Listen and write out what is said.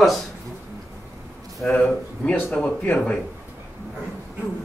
Вас вместо вот первой.